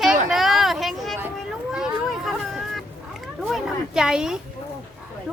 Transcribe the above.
ฮงเด้อเฮงเฮงรวยรวยรวยขนาด รวยน้ำใจ